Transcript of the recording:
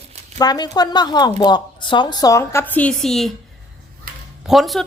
ว่ามีคนมาห้องบอก22กับ44ผลสุด